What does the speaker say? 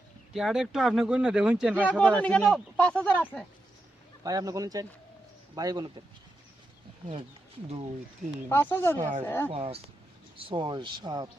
টিয়াটা একটু আপনি কই না দেখুন, 5000 আছে। 5000 আছে। ভাই, আপনি কোন চান? ভাই, কোন? 1, 2, 3, 5000 4, 5, 6, 7।